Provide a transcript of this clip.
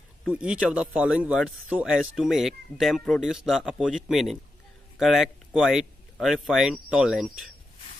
To each of the following words so as to make them produce the opposite meaning. Correct, quiet, refined, tolerant.